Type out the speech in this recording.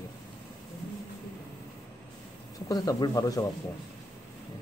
손끝에다 물 바르셔갖고.